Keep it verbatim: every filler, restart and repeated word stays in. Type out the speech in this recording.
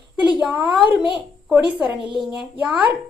இதுல யாருமே கோடீஸ்வரன் இல்லைங்க. யார்?